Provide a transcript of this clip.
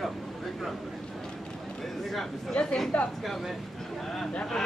Yes, center.